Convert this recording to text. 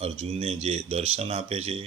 અર્જુનને જે દર્શન આપે છે.